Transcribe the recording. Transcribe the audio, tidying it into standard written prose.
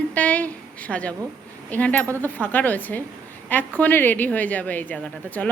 এখানটায় সাজাবো, এখানটায় আপাতত ফাঁকা রয়েছে, এক্ষুনি রেডি হয়ে যাবে এই জায়গাটা। তো চলো।